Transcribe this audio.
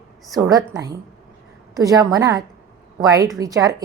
सोडत नाही. तुझ्या मनात वाईट विचार.